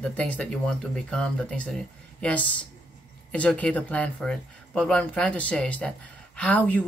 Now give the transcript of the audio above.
The things that you want to become, the things that you, yes, it's okay to plan for it. But what I'm trying to say is that how you